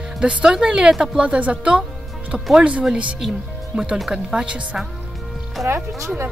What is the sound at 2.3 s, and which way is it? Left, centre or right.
Speech, centre.